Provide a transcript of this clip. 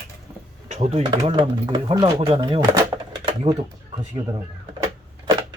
저도 이게 하려면 이거 하려고 하잖아요. 이것도 거시기더라고.